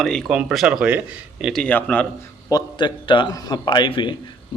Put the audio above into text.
এই কম্প্রেসার হয়ে এটি আপনার প্রত্যেকটা পাইপে।